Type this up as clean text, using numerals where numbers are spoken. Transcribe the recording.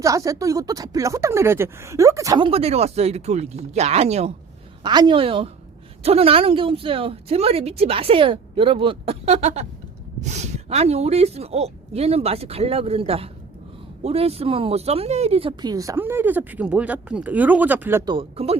아세요? 또 이것도 잡힐라 후딱 내려야지. 이렇게 잡은 거 내려왔어요. 이렇게 올리기. 이게 아니요. 아니에요. 저는 아는 게 없어요. 제 말에 믿지 마세요, 여러분. 아니, 오래 있으면 얘는 맛이 갈라 그런다. 오래 있으면 뭐 썸네일이 잡히긴 뭘 잡히니까 이런 거 잡힐라 또 금방.